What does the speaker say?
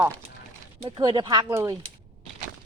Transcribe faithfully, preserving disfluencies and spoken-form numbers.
ไม่เคยได้พักเลย